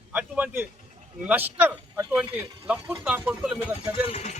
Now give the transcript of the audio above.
అటువంటి లష్కర్, అటువంటి లప్పుట్ నా కొడుకుల మీద చర్యలు.